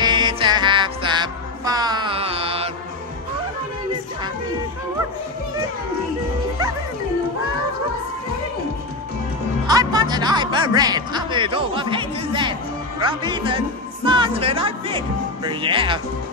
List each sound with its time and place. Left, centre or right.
0.0 s music: centre
9.7 s speech: centre